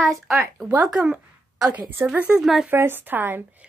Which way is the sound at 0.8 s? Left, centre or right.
Centre.